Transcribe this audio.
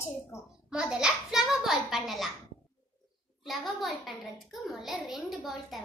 இருக்கும். முதல்ல ஃப்ளவர் பால் பண்ணலாம். ஃப்ளவர் பால் பண்ணுறதுக்கு முதல்ல 2 பால் தேவை.